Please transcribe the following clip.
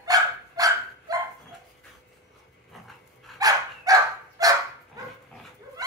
(no speech)